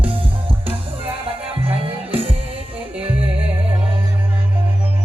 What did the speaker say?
เมื่อบัดยามไก่